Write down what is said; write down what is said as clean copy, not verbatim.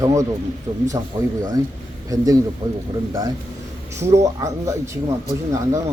정어도 좀 이상 보이고요. 밴댕이도 보이고 그럽니다. 주로 지금 보시는 안강만.